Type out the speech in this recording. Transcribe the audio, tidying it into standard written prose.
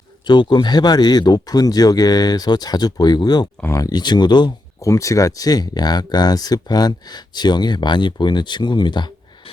조금 해발이 높은 지역에서 자주 보이고요. 이 친구도 곰치같이 약간 습한 지형에 많이 보이는 친구입니다.